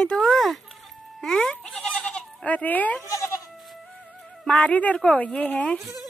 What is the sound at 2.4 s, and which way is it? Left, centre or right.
Speech, left.